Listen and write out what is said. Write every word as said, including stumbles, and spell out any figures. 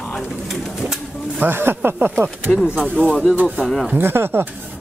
ケニーさん、今日は出とったんや。